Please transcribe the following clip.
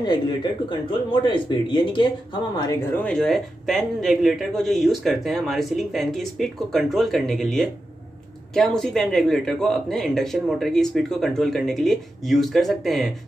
Regulator to control motor speed, यानी कि हम हमारे घरों में जो है फैन रेगुलेटर को जो यूज़ करते हैं हमारे सीलिंग फ़ैन की स्पीड को कंट्रोल करने के लिए, क्या हम उसी फैन रेगुलेटर को अपने इंडक्शन मोटर की स्पीड को कंट्रोल करने के लिए यूज़ कर सकते हैं?